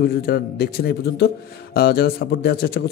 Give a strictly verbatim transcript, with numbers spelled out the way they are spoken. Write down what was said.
Video যারা দেখছেন এই পর্যন্ত, যারা সাপোর্ট দেওয়ার চেষ্টা করছেন।